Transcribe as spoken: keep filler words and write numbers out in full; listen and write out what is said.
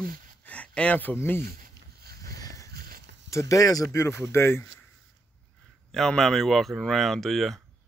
and for me. Today is a beautiful day. Y'all don't mind me walking around, do you?